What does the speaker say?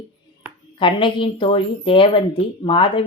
கண்ணகியின் தோழி தேவந்தி, மாதவி.